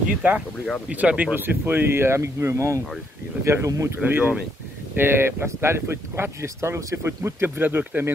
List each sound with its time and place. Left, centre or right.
0.2 s speech: right
1.3 s speech: right
4.0 s speech: right
4.9 s speech: right